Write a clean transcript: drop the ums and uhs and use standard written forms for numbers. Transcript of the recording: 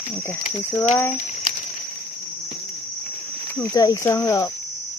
นี่จ้ะสวยๆ นี่จ้ะอีกสองดอก